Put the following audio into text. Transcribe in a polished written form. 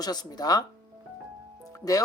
오셨습니다. 네.